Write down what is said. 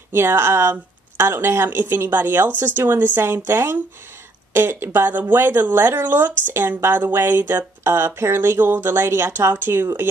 You know, I don't know if anybody else is doing the same thing. By the way the letter looks and by the way the paralegal, the lady I talked to